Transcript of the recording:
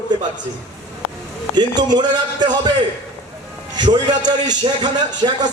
করতে পারছি। কিন্তু মনে রাখতে হবে, স্বৈরাচারী শেখ।